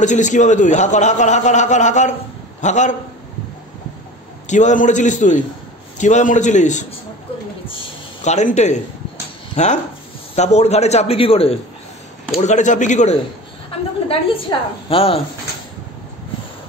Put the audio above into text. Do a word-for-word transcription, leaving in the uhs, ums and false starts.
মরেছিলিস কিভাবে তুই? হাকার হাকার হাকার হাকার হাকার হাকার, কিভাবে মরেছিলিস তুই? কিভাবে মরেছিলিস? কারেন্টে? হ্যাঁ, তারপর ওর ঘাড়ে চাপলি কি করে? ওর ঘাড়ে চাপলি কি করে? আমি তখন দাঁড়িয়েছিলাম। হ্যাঁ।